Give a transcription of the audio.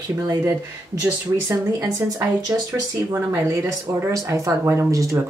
Accumulated just recently, and since I just received one of my latest orders, I thought, why don't we just do a